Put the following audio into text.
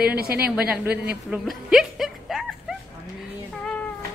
Indonesia ini yang banyak duit ini perlu belanja. Amin.